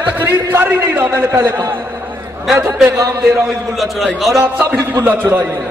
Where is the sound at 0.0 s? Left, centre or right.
Right.